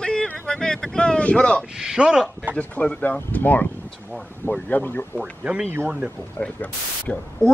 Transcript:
Leave if I made the clothes. Shut up. Shut up. Just close it down. Tomorrow. Tomorrow. Or yummy your nipple. All right, go. Go.